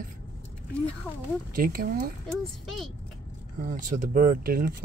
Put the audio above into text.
No. Didn't come alive? It was fake. So the bird didn't fly.